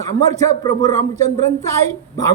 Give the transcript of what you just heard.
सामर्थ्य प्रभू रामचंद्रांचं आहे.